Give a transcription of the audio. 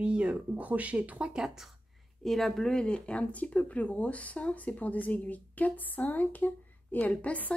Ou crochet 3-4. Et la bleue, elle est un petit peu plus grosse. C'est pour des aiguilles 4-5 et elle pèse